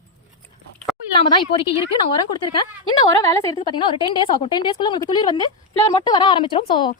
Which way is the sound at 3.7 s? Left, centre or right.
Centre.